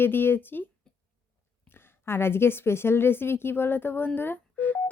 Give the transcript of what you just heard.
দিয়েছি। আর আজকে special recipe কী বলো তো বন্ধুরা?